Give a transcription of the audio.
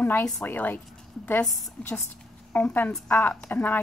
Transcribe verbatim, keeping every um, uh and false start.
nicely. Like this just opens up and then I